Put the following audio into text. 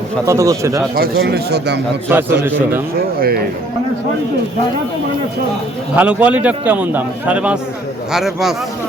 কত করছে এটা? 4600 দাম হচ্ছে। 4600 দাম। এই। ভালো কোয়ালিটি কেমন দাম? 5.5। 5.5।